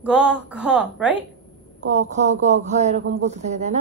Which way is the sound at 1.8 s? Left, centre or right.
Centre.